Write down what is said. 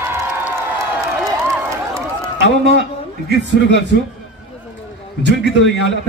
अब म गीत सुरु गर्छु, जुन गीतहरू यहाँले।